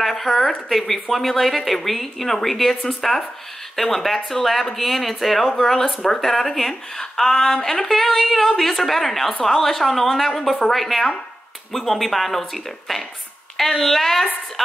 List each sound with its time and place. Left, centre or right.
0.0 s a woman's voice: centre
7.9 s a woman's voice: centre